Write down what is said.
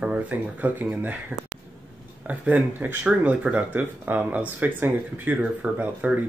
From everything we're cooking in there. I've been extremely productive. I was fixing a computer for about 30